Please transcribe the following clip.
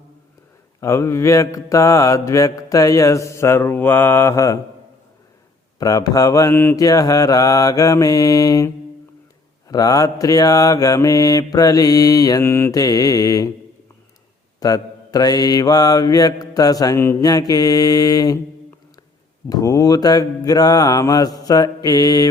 अव्यक्ताद्व्यक्तयः सर्वाः प्रभवन्त्यहरागमे। रात्र्यागमे प्रलीयन्ते तत्रैवाव्यक्तसंज्ञके। भूतग्रामः स।